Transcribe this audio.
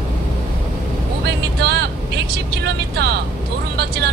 500m 앞 110km 도름박질.